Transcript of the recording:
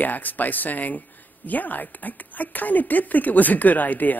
Reacts by saying, yeah, I kind of did think it was a good idea.